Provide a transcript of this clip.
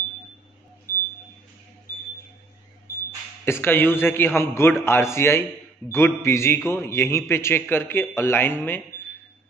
इसका यूज़ है कि हम good RCI, good PG को यहीं पे चेक करके और लाइन में।